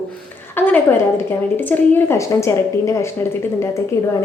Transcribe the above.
അങ്ങനെയൊക്കെ വരാതിരിക്കാൻ വേണ്ടിയിട്ട് ചെറിയൊരു കഷ്ണം ചിരട്ടീന്റെ കഷ്ണം എടുത്തിട്ട് ഇതിന്റെ അകത്തേക്ക് ഇടുവാണ്.